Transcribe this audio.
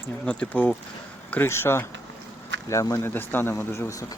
Ну, типу, криша. Для ми не достанемо, дуже висока.